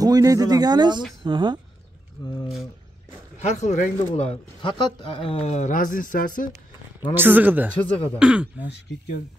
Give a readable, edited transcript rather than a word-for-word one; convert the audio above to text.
O'ynaydi deganingiz? Har xil rangda bo'ladi. Faqat разница si mana bu Chizig'ida. Chizig'ida. Mana shu ketgan.